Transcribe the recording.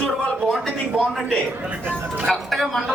వాళ్ళు బాగుంటే మీకు బాగున్నట్టే. కరెక్ట్గా మండలం.